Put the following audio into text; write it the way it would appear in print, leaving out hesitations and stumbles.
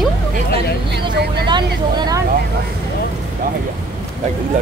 Thiệt tình với cái xui nó đến, cái xui nó đến. Đó, hay. Đây, giữ lên.